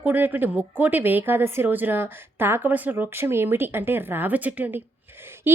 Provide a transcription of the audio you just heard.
కూడినటువంటి ముక్కోటి ఏకాదశి రోజున తాకవలసిన వృక్షం ఏమిటి అంటే రావి చెట్టు అండి. ఈ